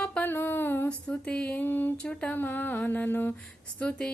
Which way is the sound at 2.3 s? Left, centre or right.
Left.